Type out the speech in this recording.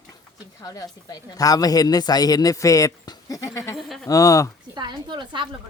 กินข้าวแล้วสิไปเถอะ ถามว่าเห็นในไส เห็นในเฟซ เออ สิตายนำโทรศัพท์แล้วบ่